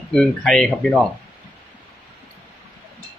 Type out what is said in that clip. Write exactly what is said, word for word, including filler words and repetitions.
อึ่งไข่ครับพี่น้อง